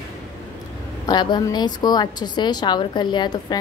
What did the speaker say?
और अब हमने इसको अच्छे से शावर कर लिया है। तो फ्रेंड्स।